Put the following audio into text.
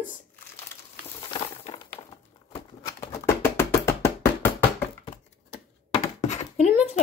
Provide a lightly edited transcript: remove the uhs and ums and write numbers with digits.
Can you mix?